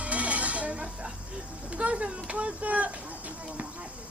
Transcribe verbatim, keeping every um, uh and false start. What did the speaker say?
お母さん向こう行く。